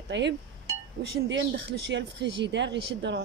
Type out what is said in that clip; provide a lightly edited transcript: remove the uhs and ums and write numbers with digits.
طيب واش ندير؟ ندخلو شوية الفريجيدير يشد روحو.